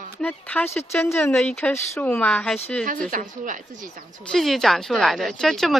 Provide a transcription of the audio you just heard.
那它是真正的一棵树吗？还是它是长出来，自己长出来，自己长出来的？这么。